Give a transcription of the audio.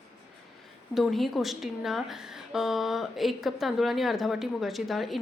दोन्ही गोष्टींना 1 कप तांदूळ आणि अर्धा वाटी मुगाची डाळ.